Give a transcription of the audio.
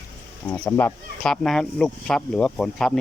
สำหรับพลับนะครับลูกพลับหรือว่าผลพลับ